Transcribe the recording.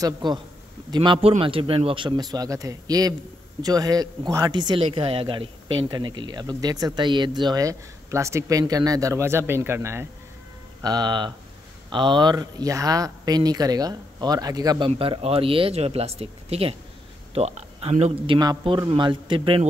सबको Dimapur multi brand workshop में स्वागत है। ये जो है गुवाहाटी से लेकर आया गाड़ी पेंट करने के लिए। आप लोग देख सकते हैं ये जो है प्लास्टिक पेंट करना है, दरवाज़ा पेंट करना है, और यहाँ पेंट नहीं करेगा, और आगे का बम्पर और ये जो है प्लास्टिक, ठीक है। तो हम लोग दीमापुर मल्टी ब्रांड।